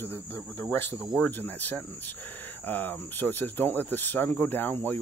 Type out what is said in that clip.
The rest of the words in that sentence. So it says, don't let the sun go down while you